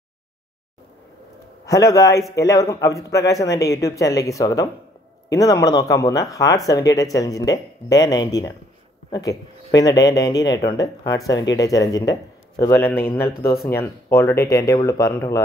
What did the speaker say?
Hello guys, എല്ലാവർക്കും അഭിജിത്ത് പ്രകാശ് എന്ന എന്റെ യൂട്യൂബ് ചാനലിലേക്ക് സ്വാഗതം. ഇന്ന് നമ്മൾ നോക്കാൻ പോകുന്ന ഹാർഡ് 70 ഡേ ചലഞ്ചിന്റെ ഡേ 19 ആണ്. ഓക്കെ, അപ്പോൾ ഇന്ന് ഡേ 19 ആയിട്ടുണ്ട് ഹാർഡ് 70 ഡേ ചലഞ്ചിന്റെ. അതുപോലെ തന്നെ ഇന്നലത്തെ ദിവസം ഞാൻ ഓൾറെഡി ടൈം ടേബിളിൽ പറഞ്ഞിട്ടുള്ള.